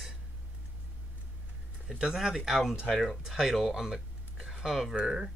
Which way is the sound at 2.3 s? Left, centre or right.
Centre.